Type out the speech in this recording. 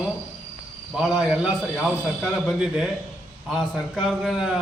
ಭಾಳ ಎಲ್ಲ ಯಾವ ಸರ್ಕಾರ ಬಂದಿದೆ, ಆ ಸರ್ಕಾರದ.